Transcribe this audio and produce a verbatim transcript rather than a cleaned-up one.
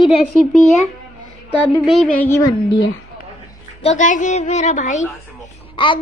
Recipe है। तो अभी मेरी मैगी बन रही है। तो गाइस ये मेरा भाई।